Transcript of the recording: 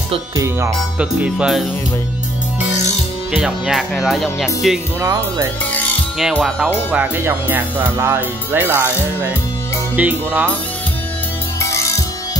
Cực kỳ ngọt, cực kỳ phê luôn quý vị. Cái dòng nhạc này là dòng nhạc chuyên của nó quý vị. Nghe hòa tấu và cái dòng nhạc là lời lấy lời quý vị, chuyên của nó.